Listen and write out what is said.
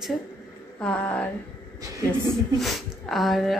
আর আর।